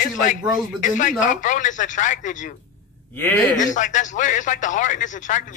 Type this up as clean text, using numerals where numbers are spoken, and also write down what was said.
Like bros, but then you know, my broness attracted you. Yeah. It's like that's weird. It's like the hardness attracted you.